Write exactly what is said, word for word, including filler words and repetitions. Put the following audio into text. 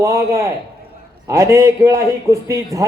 वाघ आहे. अनेक वेळा ही कुस्ती झाली.